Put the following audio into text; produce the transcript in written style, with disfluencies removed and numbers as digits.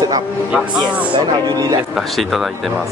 Yes. Then now you relax. 出していただいてます。